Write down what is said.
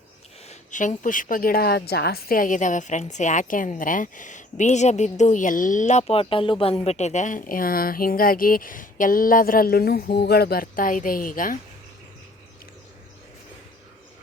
ಶಂಖಪುಷ್ಪ ಗಿಡ ಜಾಸ್ತಿ ಆಗಿದ್ದಾವೆ ಫ್ರೆಂಡ್ಸ್. ಯಾಕೆ ಅಂದರೆ ಬೀಜ ಬಿದ್ದು ಎಲ್ಲ ಪಾಟಲ್ಲೂ ಬಂದುಬಿಟ್ಟಿದೆ. ಹೀಗಾಗಿ ಎಲ್ಲದರಲ್ಲೂ ಹೂಗಳು ಬರ್ತಾ ಇದೆ ಈಗ.